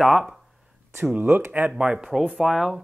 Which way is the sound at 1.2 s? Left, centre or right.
Right.